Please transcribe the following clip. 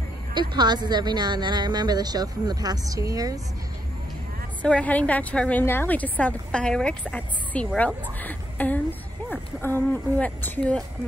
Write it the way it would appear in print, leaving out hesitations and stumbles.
It pauses every now and then. I remember the show from the past 2 years. So we're heading back to our room now. We just saw the fireworks at SeaWorld. And yeah, we went to